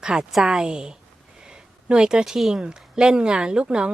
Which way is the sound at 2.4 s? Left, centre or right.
Centre.